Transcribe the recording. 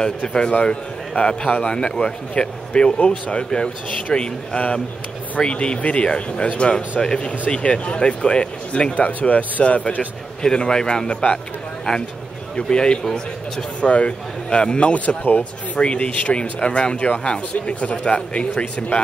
Devolo Powerline networking kit, but you'll also be able to stream 3D video as well. So if you can see here, they've got it linked up to a server just hidden away around the back, and you'll be able to throw multiple 3D streams around your house because of that increase in